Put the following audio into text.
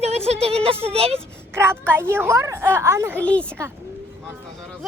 999 крапка. Єгор англійська.